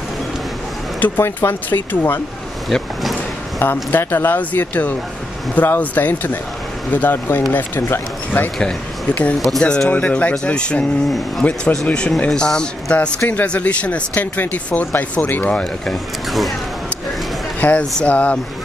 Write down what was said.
2.13 to 1. Yep. That allows you to browse the internet without going left and right, right? Okay. You can What's just hold it like resolution? Width resolution is? The screen resolution is 1024 by 480. Right, okay. Cool. Has